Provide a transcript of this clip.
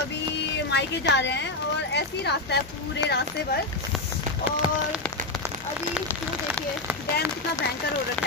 अभी मायके जा रहे हैं और ऐसे ही रास्ता है पूरे रास्ते पर। और अभी वो देखिए डैम कितना भयंकर हो रखा है।